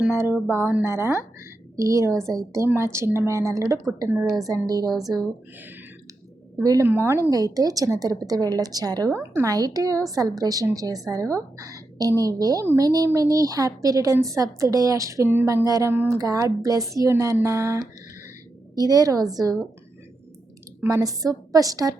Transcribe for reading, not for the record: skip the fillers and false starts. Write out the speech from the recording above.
ఉన్నారు? బాగున్నారా? ఈరోజైతే మా చిన్న మేనల్లుడు పుట్టినరోజు అండి. ఈరోజు వీళ్ళు మార్నింగ్ అయితే చిన్న తిరుపతి వెళ్ళొచ్చారు, నైట్ సెలబ్రేషన్ చేశారు. Anyway, many many happy returns of the day Ashwin బంగారం. God bless you నాన్న. ఇదే రోజు మన సూపర్ స్టార్.